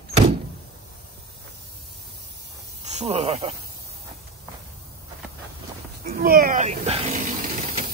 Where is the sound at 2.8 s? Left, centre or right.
Right.